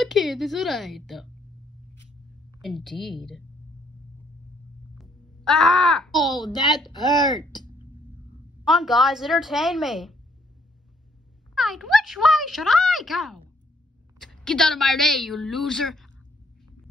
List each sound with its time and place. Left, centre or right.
0.0 s a woman's voice: centre
2.6 s a woman's voice: centre
5.4 s speech: centre
6.2 s a woman's voice: centre
8.6 s a woman's voice: centre
11.5 s a woman's voice: centre